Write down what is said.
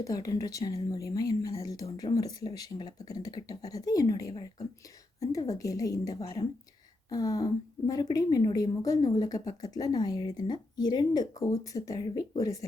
தாட்டுன்ற channel மூலிமா என் மனதில் தோன்றும் ஒரு சில விஷயங்களை பகிர்ந்துக்கிட்டு வர்றது என்னுடைய வழக்கம். அந்த வகையில் இந்த வாரம் மறுபடியும் என்னுடைய முகல் நூலக பக்கத்தில் நான் எழுதின 2 கோட்ஸை தழுவி ஒரு சில.